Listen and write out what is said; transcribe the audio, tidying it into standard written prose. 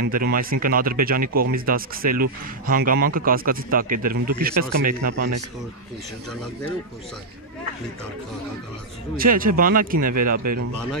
Դրում, այսինքն Ադրբեջանի կողմից դա սկսելու հանգամանքը կասկածի տակ է դրվում։ Դուք ինչպես կմեկնաբանեք։ Խորհրդի շրջանակներում խոսանք, մի տար քաղաքականացում։ Չէ, չէ, բանակին է վերաբերում։ Բանակ։